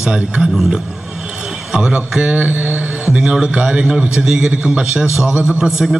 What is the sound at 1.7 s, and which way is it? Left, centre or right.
A man's voice, centre.